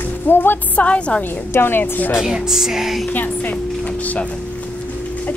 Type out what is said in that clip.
Well, what size are you? Don't answer that. Can't say. Can't say. I'm 7.